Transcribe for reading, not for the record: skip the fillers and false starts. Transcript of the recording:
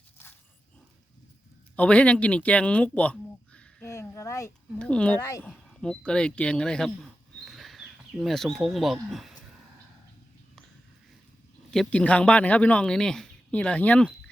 เอาไปเฮ็ดหยังกินนี่แกงมุกบ่ หมกแกงก็ได้หมก ทั้งหมก ก็ได้ มุกก็ได้แกงก็ได้ครับ แม่สมพงษ์บอก เก็บกินข้างบ้านนะครับพี่น้องนี่ละเฮียน